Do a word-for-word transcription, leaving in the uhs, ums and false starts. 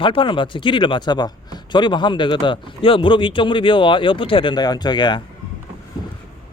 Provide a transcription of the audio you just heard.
발판을 맞춰, 길이를 맞춰봐. 조립을 하면 되거든. 여 무릎 이쪽 무릎이 여, 여 붙어야 된다, 안쪽에.